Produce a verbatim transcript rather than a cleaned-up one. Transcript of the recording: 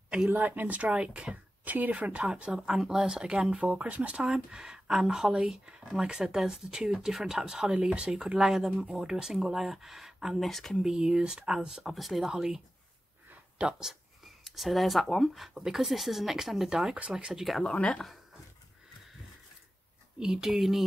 A lightning strike, two different types of antlers, again for Christmas time, and holly. And like I said, there's the two different types of holly leaves, so you could layer them or do a single layer, and this can be used as obviously the holly dots. So there's that one. But because this is an extended die, because like I said, you get a lot on it, you do need